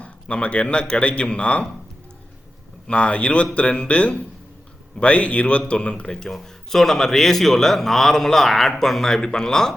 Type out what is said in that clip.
நமக்கு என்ன கிடைக்கும்னா நான் 22 பை 21ன்னு கிடைக்கும். ஸோ நம்ம ரேஷியோவில் நார்மலாக ஆட் பண்ணால் எப்படி பண்ணலாம்?